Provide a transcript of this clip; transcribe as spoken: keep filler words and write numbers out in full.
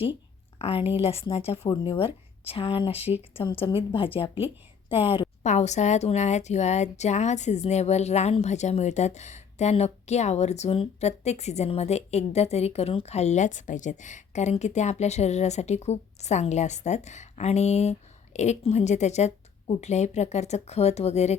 आणि लसणाच्या फोडणीवर छान अशी चमचमीत भाजी आपली तयार. पावसाळ्यात, उन्हाळ्यात, हिवाळ्यात ज्या सीझनेबल रानभाज्या मिळतात त्या नक्की आवर्जून प्रत्येक सीझनमध्ये एकदा तरी करून खाल्ल्याच पाहिजेत, कारण की त्या आपल्या शरीरासाठी खूप चांगल्या असतात. आणि एक म्हणजे त्याच्यात कुठल्याही प्रकारचं खत वगैरे.